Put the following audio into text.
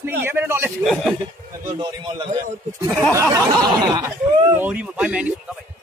नहीं लिया मेरे नॉलेज को। मेरे को डोरेमोन लग रहा है। डोरेमोन भाई मैं नहीं सुनता भाई।